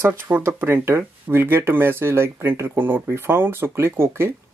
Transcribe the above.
Search for the printer. We'll get a message like printer could not be found, so click OK.